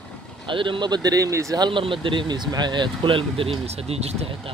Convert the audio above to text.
Adina maba dareemaysid, hal mar ma dareemaysid, maxay ahayd, kuleel ma dareemaysid haddii jirto xitaa.